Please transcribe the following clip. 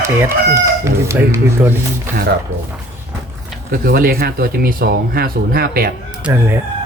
8มันจะไปคือตัวนี้ ครับ ครับผม ก็คือว่าเลข5ตัวจะมี2 5 0 5 8 นั่นแหละ